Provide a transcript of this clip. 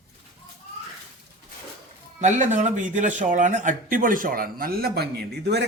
നല്ല നീളം വീതിയിലെ ഷോളാണ്, അടിപൊളി ഷോളാണ്, നല്ല ഭംഗിയുണ്ട്. ഇതുവരെ.